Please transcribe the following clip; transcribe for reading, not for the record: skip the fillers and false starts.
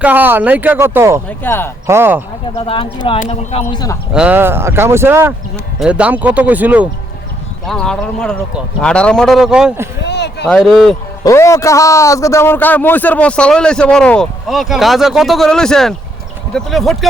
কাহা নাইকা কত? হ্যাঁ। দাদা আনছিল আইনা কোন কাম হইছে না। কাম হইছে না? দাম কত কইছিল? দাম 18 মাডার কয়। 18 মডার কয়। আরে ও কাহা, আজকে তো আমার মহিষের বস্তা লই লাইছে বড়। কাজে কত করে লইছেন? এটা তুলে ফটকা।